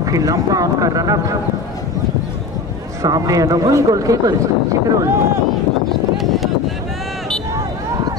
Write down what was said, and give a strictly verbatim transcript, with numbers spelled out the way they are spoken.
फिर लंबा उनका रनअप, सामने अनुभवी गोलकीपर चिकरोल।